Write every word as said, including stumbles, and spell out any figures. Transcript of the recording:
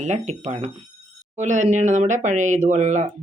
ടിപ്പാണ്. അതുപോലെ തന്നെയാണ് നമ്മുടെ പഴയ ഇതുപോലുള്ള.